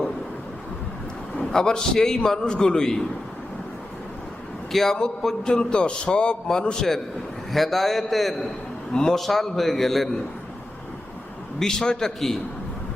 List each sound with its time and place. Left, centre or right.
1.5 s a man's voice: centre
4.7 s a man's voice: centre
7.5 s a man's voice: centre
8.9 s a man's voice: centre
11.6 s a man's voice: centre